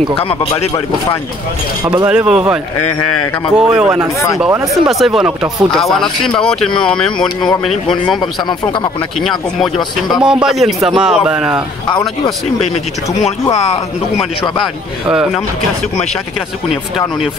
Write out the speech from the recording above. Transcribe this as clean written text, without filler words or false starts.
Kama Baba Levo alivyofanya. Baba Levo alivyofanya. Ehe, kama Kwa hiyo wana Simba sasa hivi wanakutafuta sana. Wana Simba wote nimeomba msamaha. Mfano kama kuna kinyago mmoja wa Simba. Umeombaje msamaha bana? Unajua Simba imejitutumua. Unajua ndugu mwandishi wa habari, kuna mtu kila siku maisha yake kila siku ni 5,000 ni.